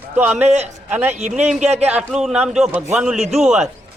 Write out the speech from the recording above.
તો અમે અને એમને એમ કહે કે આટલું નામ જો ભગવાનનું લીધું હોત.